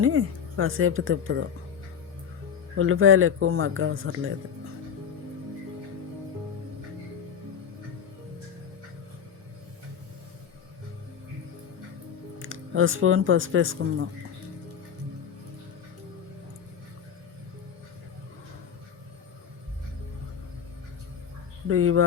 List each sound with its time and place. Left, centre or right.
0.0 s speech: right
2.7 s speech: right
12.4 s speech: right
21.7 s speech: right